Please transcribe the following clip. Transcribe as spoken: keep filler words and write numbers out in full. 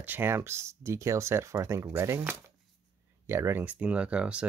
Champs decal set for, I think, Reading. Yeah, Reading Steam Loco. So.